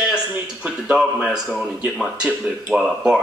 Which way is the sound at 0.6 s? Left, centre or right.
Centre.